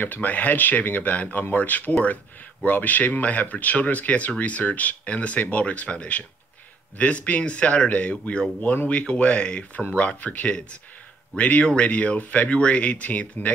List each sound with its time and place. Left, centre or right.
0.0 s speech: left